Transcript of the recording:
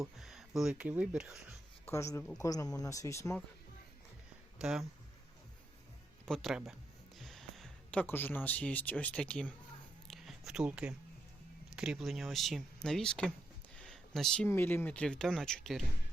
Великий вибір, кожному на свій смак та потреби. Також у нас є ось такі втулки кріплення осі навіски на 7 мм та на 4.